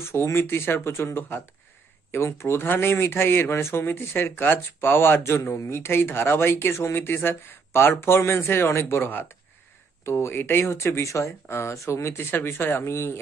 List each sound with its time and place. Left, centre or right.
0.0 s speech: left